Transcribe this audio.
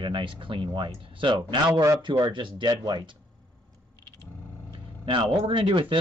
A nice clean white. So now we're up to our just dead white. Now what we're going to do with this